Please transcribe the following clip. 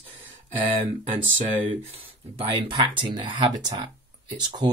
And so by impacting their habitat, it's